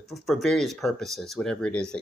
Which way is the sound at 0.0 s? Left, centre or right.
Centre.